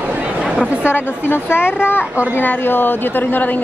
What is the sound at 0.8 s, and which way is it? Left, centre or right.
A woman's voice, left.